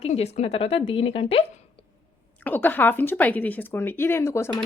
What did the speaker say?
చేసుకున్న తర్వాత దీనికంటే ఒక హాఫ్ ఇంచు పైకి తీసేసుకోండి. ఇది ఎందుకోసం?